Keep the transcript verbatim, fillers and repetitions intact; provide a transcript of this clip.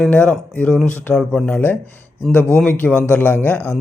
நேரம் இருபது நிமிஷம் ட்ராவல் பண்ணாலே இந்த பூமிக்கு வந்துடலாங்க. அந்த.